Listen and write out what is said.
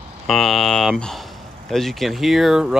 As you can hear,